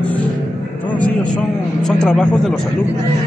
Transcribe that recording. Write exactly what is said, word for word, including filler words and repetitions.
Todos ellos son, son trabajos de los alumnos.